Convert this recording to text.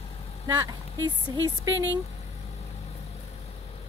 Nah, he's spinning.